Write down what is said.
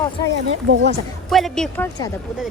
Parça, yəni boğularsan. Bu elə bir parçadır. Burada da.